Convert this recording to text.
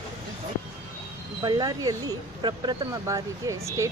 ಬಳ್ಳಾರಿಯಲ್ಲಿ ಪ್ರಪ್ರಥಮ ಬಾರಿಗೆ ಸ್ಟೇಟ್.